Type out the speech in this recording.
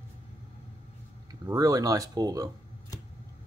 Really nice pull, though.